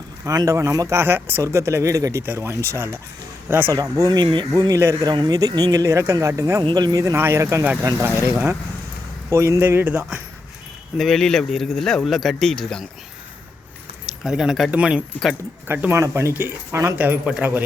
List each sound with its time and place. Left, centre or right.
0.3 s a man's voice: right
2.2 s a man's voice: right
3.9 s speech: right
4.7 s a man's voice: right
5.0 s speech: right
6.6 s speech: right
6.9 s a man's voice: right
10.9 s speech: centre
14.1 s speech: centre
14.7 s speech: centre
15.9 s a man's voice: right